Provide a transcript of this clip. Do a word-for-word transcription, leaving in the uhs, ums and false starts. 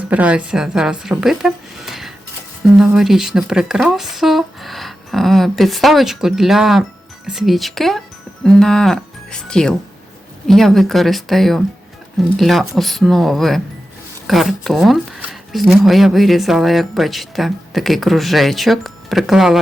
Збираюся зараз робити новорічну прикрасу, підставочку для свічки на стіл. Я використаю для основи картон. З нього я вирізала, як бачите, такий кружечок, приклала.